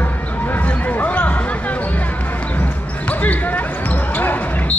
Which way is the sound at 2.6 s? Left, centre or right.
Left.